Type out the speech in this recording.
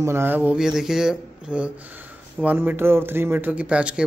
बनाया वो भी है। देखिए 1 मीटर और 3 मीटर की पैच के।